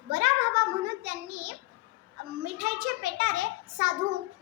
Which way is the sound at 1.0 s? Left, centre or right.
Right.